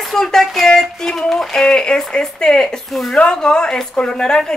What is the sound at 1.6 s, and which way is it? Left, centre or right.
Speech, centre.